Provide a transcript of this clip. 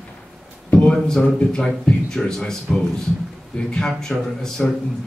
Poems are a bit like pictures, I suppose. They capture a certain